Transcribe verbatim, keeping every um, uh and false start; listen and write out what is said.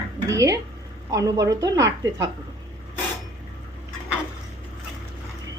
দিয়ে অনবরত নাড়তে থাকুন।